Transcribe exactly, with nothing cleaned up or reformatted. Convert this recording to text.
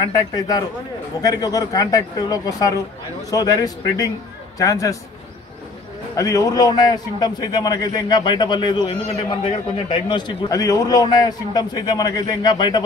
Contact అవుతారు, ఒకరికొకరు contact లోకి వస్తారు. So there is spreading chances. అది ఎవరిలో ఉన్నాయో సింప్టమ్స్ అయితే మనకైతే ఇంకా బయటపడలేదు, ఎందుకంటే మన దగ్గర కొంచెం డయాగ్నోస్టిక్. అది ఎవరిలో ఉన్నాయో సింప్టమ్స్ అయితే మనకైతే ఇంకా బయట.